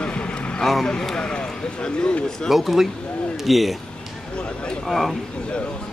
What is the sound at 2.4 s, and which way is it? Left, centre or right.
Speech, centre.